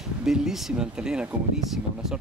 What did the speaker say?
Bellissima altalena, comodissima, una sorta